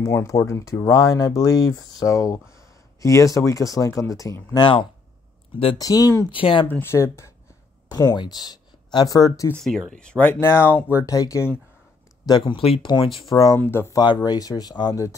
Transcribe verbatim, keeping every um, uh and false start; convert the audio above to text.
More important to Ryan, I believe. So he is the weakest link on the team. Now, the team championship points. I've heard two theories. Right now, we're taking the complete points from the five racers on the